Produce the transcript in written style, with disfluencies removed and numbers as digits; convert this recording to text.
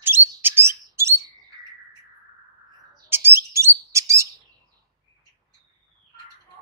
(no speech)